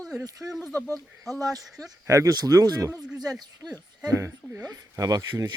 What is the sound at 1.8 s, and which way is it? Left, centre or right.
Speech, right.